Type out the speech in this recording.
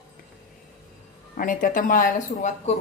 आणि ते आता मळायला सुरुवात करू.